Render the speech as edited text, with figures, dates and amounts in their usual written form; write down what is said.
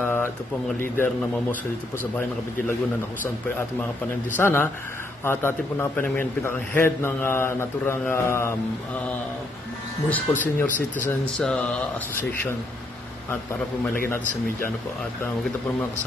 Ito po mga leader ng mga mosque dito po sa bayan ng Cavinti, Laguna na kung saan po ay ating mga panayam din sana. At ating po nakapanayam ngayon pinaka-head ng naturang Municipal Senior Citizens Association. At para po malagay natin sa media ano po. At maganda po naman.